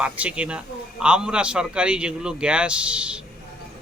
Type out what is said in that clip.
পাচ্ছে কিনা। আমরা সরকারি যেগুলো গ্যাস।